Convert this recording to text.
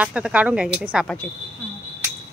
लागतं तर काढून घ्यायचे ते सापाचे.